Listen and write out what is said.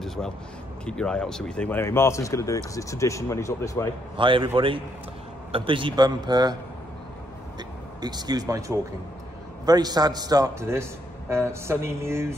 As well. Keep your eye out and see what you think. But anyway, Martin's going to do it because it's tradition when he's up this way. Hi everybody. A busy bumper. Excuse my talking. Very sad start to this. Sunny Mews.